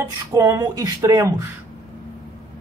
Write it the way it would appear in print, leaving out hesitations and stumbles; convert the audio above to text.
Como extremos.